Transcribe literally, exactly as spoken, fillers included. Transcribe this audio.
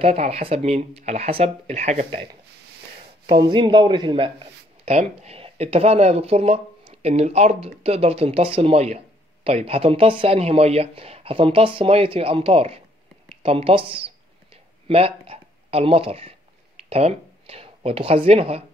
على حسب مين؟ على حسب الحاجة بتاعتنا. تنظيم دورة الماء، تمام؟ اتفقنا يا دكتورنا ان الأرض تقدر تمتص المية. طيب هتمتص انهي مية؟ هتمتص مية الأمطار، تمتص ماء المطر، تمام، وتخزنها.